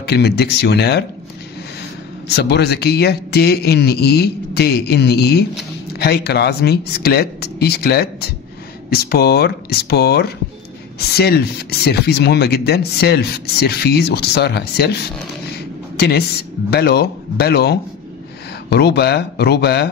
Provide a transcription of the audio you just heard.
كلمة dictionnaire. سبورة ذكية TNI TNI. هيكل عظمي squelette squelette. Sport sport. Self service مهمة جدا، self service واختصارها self. تنس ballon ballon. Repas repas.